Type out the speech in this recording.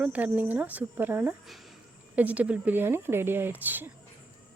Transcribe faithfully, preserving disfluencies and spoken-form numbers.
திறந்திங்கன்னா சூப்பரான vegetable biryani ready ஆயிடுச்சு.